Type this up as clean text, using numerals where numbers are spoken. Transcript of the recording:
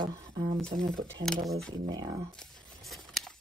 So I'm going to put $10 in there.